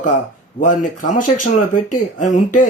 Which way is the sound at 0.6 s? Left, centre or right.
Left.